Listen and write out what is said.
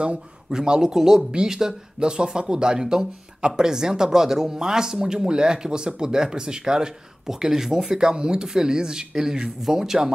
Os malucos lobistas da sua faculdade. Então, apresenta, brother, o máximo de mulher que você puder para esses caras, porque eles vão ficar muito felizes, eles vão te amar.